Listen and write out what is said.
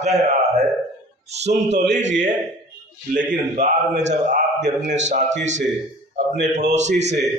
कह रहा है, सुन तो लीजिए, लेकिन बाद में जब आपके अपने साथी से, अपने पड़ोसी से।